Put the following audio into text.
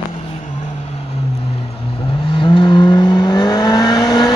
(no speech)